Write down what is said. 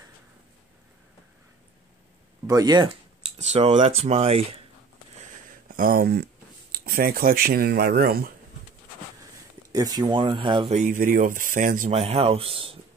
But yeah, so that's my fan collection in my room. If you want to have a video of the fans in my house,